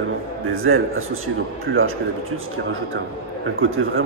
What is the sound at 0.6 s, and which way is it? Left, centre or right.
Speech, right.